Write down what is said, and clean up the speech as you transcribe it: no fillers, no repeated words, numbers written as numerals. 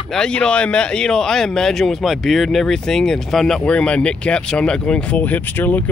I imagine with my beard and everything, and if I'm not wearing my knit cap, so I'm not going full hipster look.